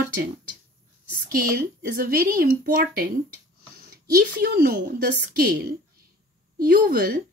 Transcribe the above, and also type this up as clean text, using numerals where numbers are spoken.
Scale is a very important. If you know the scale, you will